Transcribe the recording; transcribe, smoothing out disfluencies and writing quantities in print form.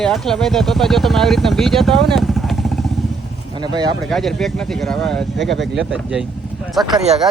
આખલા ભાઈ તો જો તમે આવી રીતના બી જતા હો ને. અને ભાઈ, આપણે ગાજર પેક નથી કરાવવા, ભેગા ભેગ લેતા જ જાય. સક્કરિયા.